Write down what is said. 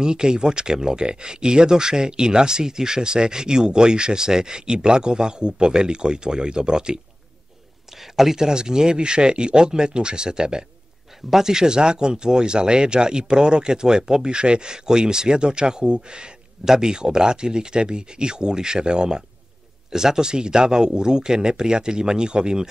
I voćke mnoge, i jedoše i nasitiše se i ugojiše se i blagovahu po velikoj tvojoj dobroti. Ali te razgnjeviše i odmetnuše se tebe. Baciše zakon tvoj za leđa i proroke tvoje pobiše, koji im svjedočahu, da bi ih obratili k tebi i huliše veoma. Zato si ih davao u ruke neprijateljima njihovim.